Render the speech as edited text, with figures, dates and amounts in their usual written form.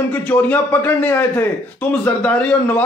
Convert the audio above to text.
उनकी चोरियां पकड़ने आए थे। तुम जरदारी और नवाज।